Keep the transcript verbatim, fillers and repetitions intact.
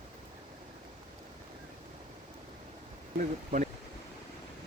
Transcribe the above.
പണി.